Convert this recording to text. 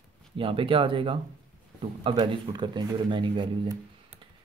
यहाँ पे क्या आ जाएगा? 2। अब वैल्यूज़ पुट करते हैं जो रिमेनिंग वैल्यूज़ हैं।